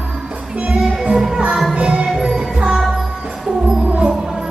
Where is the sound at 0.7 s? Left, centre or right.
Centre.